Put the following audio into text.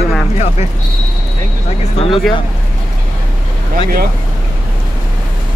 Ma'am. Ma'am, look here. Ma'am, here.